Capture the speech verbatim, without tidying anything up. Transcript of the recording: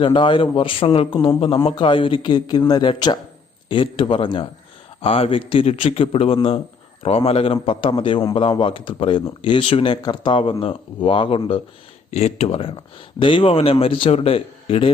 രണ്ടായിരം വർഷങ്ങൾക്ക് മുമ്പ് നമുക്കായി ഒരുക്കിയിരിക്കുന്ന രക്ഷ ഏറ്റുപറഞ്ഞാൽ ആ വ്യക്തി രക്ഷിക്കപ്പെടുമെന്ന് റോമാലേഖനം പത്താം അധ്യായം ഒമ്പതാം വാക്യത്തിൽ പറയുന്നു. യേശുവിനെ കർത്താവെന്ന് വാഗൊണ്ട് ഏറ്റുപറയണം. ദൈവം അവനെ മരിച്ചവരുടെ ഇടയിൽ.